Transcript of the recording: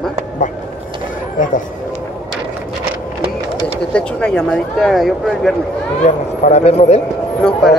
Va. Ya estás. Y te echo una llamadita, yo creo el viernes. El viernes, ¿para verlo de él? No, para.